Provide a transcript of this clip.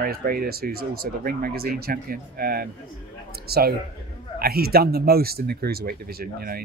Briedis, who's also the Ring Magazine champion. So he's done the most in the cruiserweight division, you know,